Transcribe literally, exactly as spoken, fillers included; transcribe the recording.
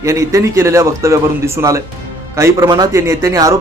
या नेत्यांनी केलेल्या वक्तव्यावरून दिसून आलंय. काही प्रमाणात या नेत्यांनी आरोप.